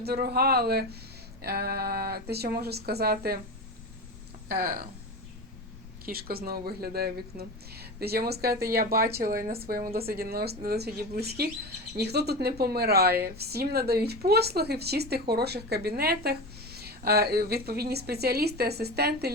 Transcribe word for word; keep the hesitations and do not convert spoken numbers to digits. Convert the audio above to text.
Дорога, але е, те, що можу сказати, е, кішка знову виглядає в вікно. Те, що можу сказати, я бачила і на своєму досвіді, на досвіді близьких, ніхто тут не помирає. Всім надають послуги в чистих, хороших кабінетах, е, відповідні спеціалісти, асистенти.